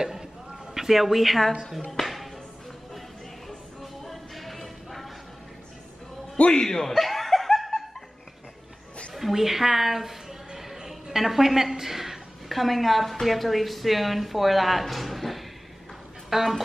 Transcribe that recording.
So yeah, we have. What are you doing? We have an appointment coming up. We have to leave soon for that.